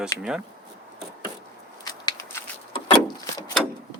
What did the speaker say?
주면.